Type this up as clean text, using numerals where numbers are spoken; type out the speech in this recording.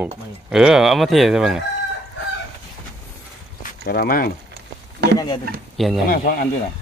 เออ เอามาเทใส่เบิ่งอะ กะละมัง เอียนอย่างเดียว เอียนอย่าง เอามาสองอันด้วยล่ะ